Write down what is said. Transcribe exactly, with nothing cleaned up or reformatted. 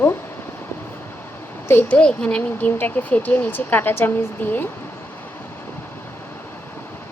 তো এই তো এখানে আমি ডিমটাকে ফেটিয়ে নিয়েছি কাঁটা চামচ দিয়ে।